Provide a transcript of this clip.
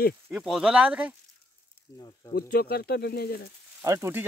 ये पौधो लाया कई? ऊंचो करतो नहीं जरा। अरे टूटी।